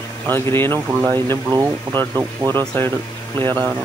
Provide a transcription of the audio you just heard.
അത് ഗ്രീനും ഫുള്ളായി. ഇനി ബ്ലൂവും റെഡും ഓരോ സൈഡ് ക്ലിയർ ആവണം.